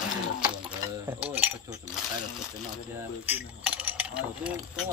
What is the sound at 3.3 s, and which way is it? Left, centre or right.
Speech, centre.